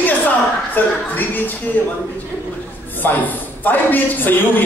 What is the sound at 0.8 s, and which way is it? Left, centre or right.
Speech, left.